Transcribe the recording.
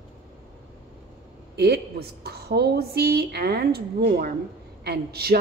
It was cozy and warm and